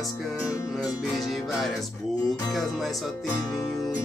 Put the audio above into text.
Camas, beijei várias bocas, mas só teve um.